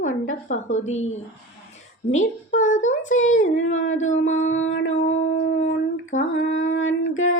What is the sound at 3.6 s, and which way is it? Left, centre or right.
Speech, left.